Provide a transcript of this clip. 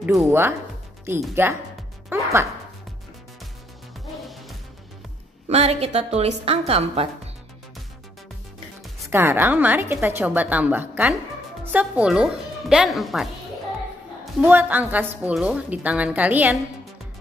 2, 3, 4. Mari kita tulis angka 4. Sekarang mari kita coba tambahkan 10 dan 4. Buat angka 10 di tangan kalian.